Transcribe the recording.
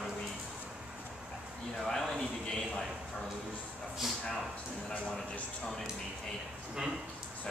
A week. You know, I only need to gain like or lose a few pounds, and then I want to just tone it and maintain it. Mm-hmm.